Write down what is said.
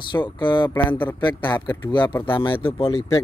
Masuk ke planter bag tahap kedua. Pertama itu polybag.